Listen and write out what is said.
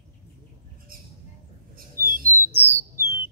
(no speech)